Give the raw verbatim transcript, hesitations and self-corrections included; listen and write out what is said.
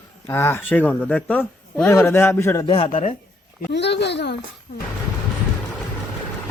আহ, সেই গন্ধ দেখ তো, বুঝতে পারে, দেখা বিষয়টা দেখা তারে। সুন্দর করে ধর।